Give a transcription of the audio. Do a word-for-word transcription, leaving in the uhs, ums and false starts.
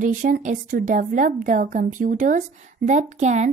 Is to develop the computers that can.